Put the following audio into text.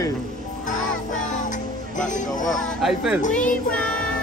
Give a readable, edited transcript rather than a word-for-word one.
About to go up. How you feeling?